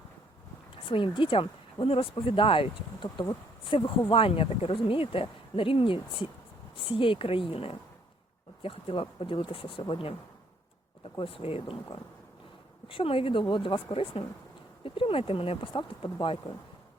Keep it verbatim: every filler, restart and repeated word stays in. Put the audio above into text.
Своїм дітям вони розповідають. Тобто, от це виховання таке, розумієте, на рівні ці, всієї країни. От я хотіла поділитися сьогодні такою своєю думкою. Якщо моє відео було для вас корисним, підтримайте мене, поставте вподобайку.